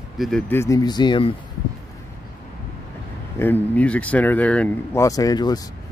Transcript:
Did the Disney Museum and Music Center there in Los Angeles.